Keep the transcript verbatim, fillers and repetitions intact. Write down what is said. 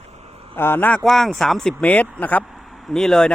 อ่าหน้ากว้าง สามสิบ เมตรนะครับ นี่เลย